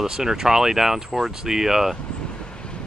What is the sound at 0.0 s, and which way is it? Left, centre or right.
Speech, centre.